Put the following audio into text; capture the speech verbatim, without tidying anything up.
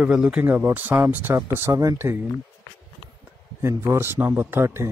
We were looking about Psalms chapter seventeen in verse number thirteen.